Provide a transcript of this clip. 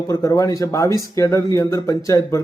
ઉપર કરવાની છે. 22 કેડરની અંદર પંચાયત ભરતી.